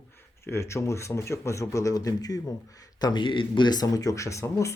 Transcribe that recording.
Чому самотьок ми зробили одним дюймом? Там буде самотьок ще само.